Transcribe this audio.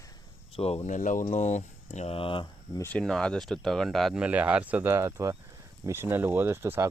So ಅವನ್ನೆಲ್ಲವನ್ನು machine ಆದಷ್ಟು ತಗೊಂಡಾದಮೇಲೆ ಆರಿಸೋದ ಅಥವಾ ಮಿಷಿನಲ್ಲಿ ಹೋದಷ್ಟು ಸಾಕು.